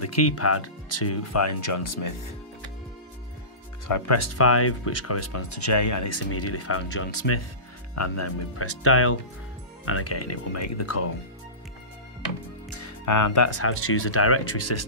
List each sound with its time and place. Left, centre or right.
0.0 s speech: left
3.9 s speech: left
7.9 s speech: left
12.7 s speech: left